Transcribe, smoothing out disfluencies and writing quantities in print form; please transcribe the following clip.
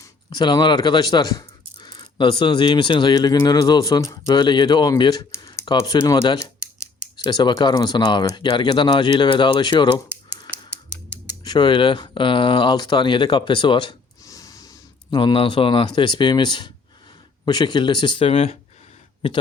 Selamlar arkadaşlar. Nasılsınız, iyi misiniz? Hayırlı günleriniz olsun. Böyle 7-11 kapsül model. Sese bakar mısın abi? Gergedan ağacı ile vedalaşıyorum. Şöyle 6 tane yedek habbesi var. Ondan sonra tespihimiz bu şekilde sistemi. Bir